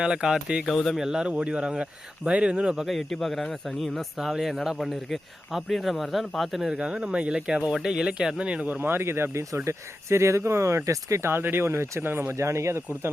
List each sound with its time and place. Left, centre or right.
0.0 s speech: centre
0.6 s speech: centre
0.9 s speech: centre
2.7 s speech: centre
6.7 s speech: right
8.8 s speech: right
9.6 s speech: right
11.3 s speech: right
12.3 s speech: right